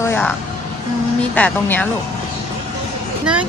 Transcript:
ยอ่ะ มีแต่ตรงเนี้ยลูก น่า